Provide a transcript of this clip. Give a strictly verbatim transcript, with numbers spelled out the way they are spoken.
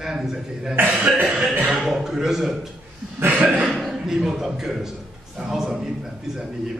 Elnézek egy rendőrt, körözött. Így voltam körözött. Aztán hazavitt, mert tizennégy éves.